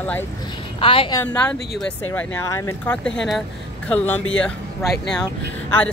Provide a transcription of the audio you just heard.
Life. I am not in the USA right now. I'm in Cartagena, Colombia right now. I